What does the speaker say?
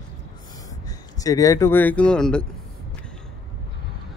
ചെടിയായിട്ട് ഉപയോഗിക്കുന്നതുണ്ട്.